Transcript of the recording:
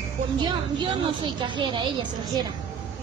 Yo no soy cajera, ella es cajera.